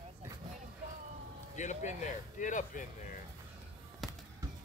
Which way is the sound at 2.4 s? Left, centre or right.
Left.